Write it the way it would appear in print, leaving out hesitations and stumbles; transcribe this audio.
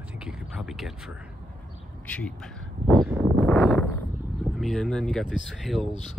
I think you could probably get for cheap. I mean, and then you got these hills.